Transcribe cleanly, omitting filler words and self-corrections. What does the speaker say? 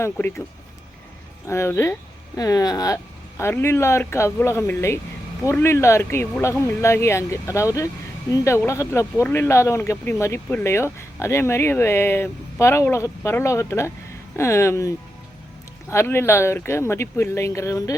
குறிக்கும். அதாவது அருளில்லாருக்கு அவ்வுலகம் இல்லை, பொருளில்லாருக்கு இவ்வுலகம் இல்லாகி அங்கு. அதாவது இந்த உலகத்தில் பொருள் இல்லாதவனுக்கு எப்படி மதிப்பு இல்லையோ அதே மாதிரி பரலோகத்தில் அருள் இல்லாதவருக்கு மதிப்பு இல்லைங்கிறது வந்து.